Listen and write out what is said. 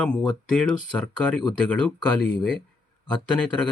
37 ಸರ್ಕಾರಿ ಹುದ್ದೆಗಳು ಖಾಲಿ ಇವೆ. 10ನೇ ತರಗತಿ.